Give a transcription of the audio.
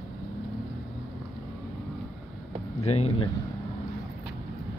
והנה.